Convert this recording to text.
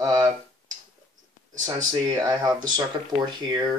Essentially, I have the circuit board here.